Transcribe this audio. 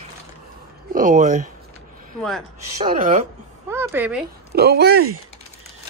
No way. What? Shut up. What, baby? No way.